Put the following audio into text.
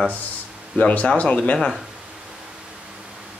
Gần 6 cm ha.